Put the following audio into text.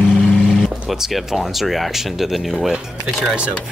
Let's get Vaughn's reaction to the new whip. Fix your ISO.